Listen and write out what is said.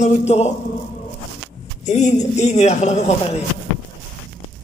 No goittó hoó. Iín akhlakor hotá re.